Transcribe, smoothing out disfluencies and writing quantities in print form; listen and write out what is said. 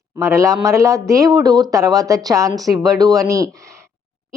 మరలా మరలా దేవుడు తర్వాత ఛాన్స్ ఇవ్వడు అని.